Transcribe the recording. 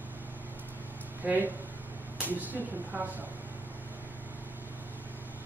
Okay, you still can pass out.